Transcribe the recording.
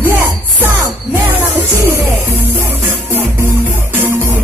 Yeah, ဆောင်းမဲလာမရှိနဲ့။